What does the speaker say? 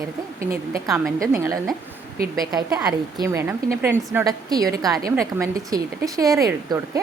പിന്നെ ഇതിന്റെ കമൻറ്റ് നിങ്ങളൊന്ന് ഫീഡ്ബാക്കായിട്ട് അറിയിക്കുകയും വേണം. പിന്നെ ഫ്രണ്ട്സിനോടൊക്കെ ഈ ഒരു കാര്യം റെക്കമെൻഡ് ചെയ്തിട്ട് ഷെയർ ചെയ്ത് കൊടുക്കുക.